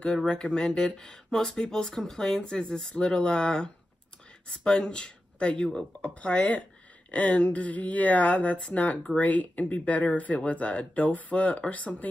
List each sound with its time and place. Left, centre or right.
0.3 s speech: centre
2.5 s speech: centre; by 12.1 s left